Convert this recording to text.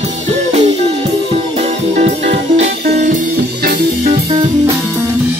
(no speech)